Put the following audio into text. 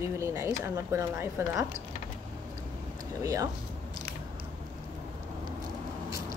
Really nice, I'm not gonna lie for that. Here we are.